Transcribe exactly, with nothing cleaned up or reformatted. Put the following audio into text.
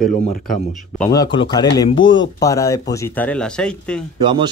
Lo marcamos. Vamos a colocar el embudo para depositar el aceite. Vamos.